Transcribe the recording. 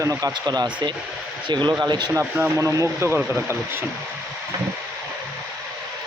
কাজ করা আছে, সেগুলো কালেকশন আপনার মনোমুগ্ধকর করা কালেকশন।